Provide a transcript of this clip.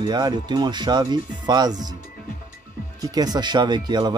Eu tenho uma chave fase. O que que é essa chave aqui? Ela